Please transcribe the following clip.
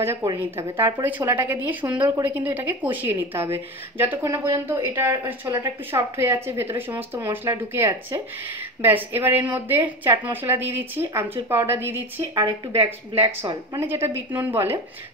ভাজা করে নিতে হবে। তারপরে ছোলাটাকে দিয়ে সুন্দর করে কিন্তু এটাকে কষিয়ে নিতে হবে যতক্ষণ না পর্যন্ত এটা ছোলাটা একটু সফট হয়ে যাচ্ছে, ভেতরে সমস্ত মশলা ঢুকে যাচ্ছে। ব্যাস, এবার এর মধ্যে চাট মশলা দিয়ে দিচ্ছি, আমচুর পাউডার দিয়ে দিচ্ছি, আর একটু ব্ল্যাক সল্ট, মানে যেটা বিট নুন বলে।